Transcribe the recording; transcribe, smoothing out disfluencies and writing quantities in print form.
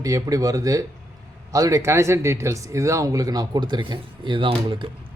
எப்படி வருது, அதோடைய கனெக்ஷன் டீட்டெயில்ஸ் இதுதான் உங்களுக்கு நான் கொடுத்துருக்கேன். இதுதான் உங்களுக்கு.